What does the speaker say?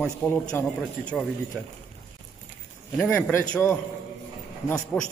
Môj spoluobčan oproti čo vidíte. Neviem prečo nás